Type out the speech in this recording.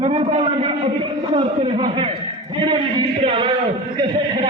گرو دا لنگر اتنت ورت رہیا ہے۔ جیہڑے وی ویر بھراوو کسے۔